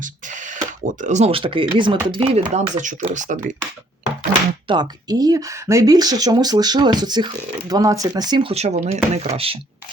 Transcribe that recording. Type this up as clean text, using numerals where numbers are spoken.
От, знову ж таки, візьмете дві, віддам за 402. Так, і найбільше чомусь лишилось оцих 12 на 7, хоча вони найкращі.